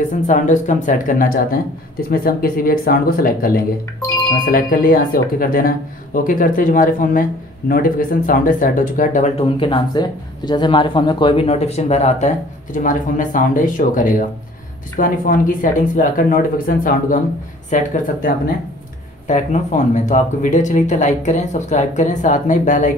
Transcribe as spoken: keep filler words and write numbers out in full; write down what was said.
Sound है उसको हम सेट करना चाहते हैं, तो इसमें से हम किसी भी एक साउंड को सेलेक्ट कर लेंगे। मैं सेलेक्ट कर लिया, यहाँ से ओके कर देना है। ओके करते ही जो हमारे फ़ोन में नोटिफिकेशन साउंड है सेट हो चुका है डबल टोन के नाम से। तो जैसे हमारे फ़ोन में कोई भी नोटिफिकेशन बाहर आता है तो जो हमारे फ़ोन में साउंड है शो करेगा। तो इस पर अपने फ़ोन की सेटिंग्स में आकर नोटिफिकेशन साउंड को हम सेट कर सकते हैं अपने टेक्नो फ़ोन में। तो आपको वीडियो अच्छी लगी तो लाइक करें, सब्सक्राइब करें, साथ में ही बेल आइकन।